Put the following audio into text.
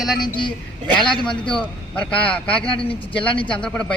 జిల్లా నుంచి వేలాది మందితో మరి కాకినాడ నుంచి జిల్లా నుంచి అందరూ కూడా.